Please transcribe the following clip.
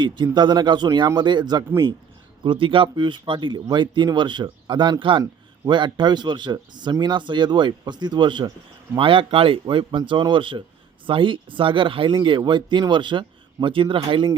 चिंताजनक असून यामध्ये जखमी कृतिका पियुष पाटील वय 3 वर्ष, अदान खान वय 28 वर्ष, समीना सय्यद वय 35 वर्ष, माया काळे वय 55 वर्ष, साई सागर हायलिंगे वय 3 वर्ष, मचिंद्र हायलिंगे.